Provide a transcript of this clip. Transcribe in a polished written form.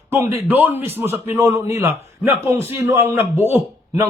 Kundi doon mismo sa pinuno nila na kung sino ang nagbuo ng